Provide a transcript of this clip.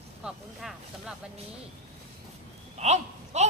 ขอบคุณค่ะสำหรับวันนี้ ตรงตรง